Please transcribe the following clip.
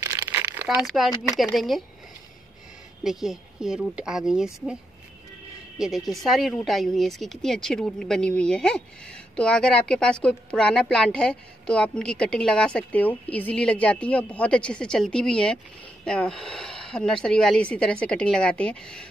Transplant भी कर देंगे। देखिए ये रूट आ गई है इसमें, ये देखिए सारी रूट आई हुई है इसकी, कितनी अच्छी रूट बनी हुई है। तो अगर आपके पास कोई पुराना प्लांट है तो आप उनकी कटिंग लगा सकते हो, इजीली लग जाती है और बहुत अच्छे से चलती भी हैं। नर्सरी वाले इसी तरह से कटिंग लगाते हैं।